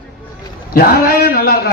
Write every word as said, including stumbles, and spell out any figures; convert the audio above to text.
யாராயும் நல்லா இருக்கா?